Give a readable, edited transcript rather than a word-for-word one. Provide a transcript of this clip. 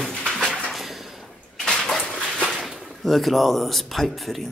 Look at all those pipe fittings.